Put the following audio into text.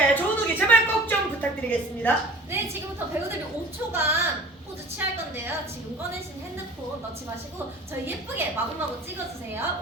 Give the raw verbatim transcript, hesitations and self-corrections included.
좋은 후기 제발 꼭 좀 부탁드리겠습니다. 네, 지금부터 배우들이 오 초간 포즈 취할 건데요. 지금 꺼내신 핸드폰 넣지 마시고 저희 예쁘게 마구마구 찍어주세요.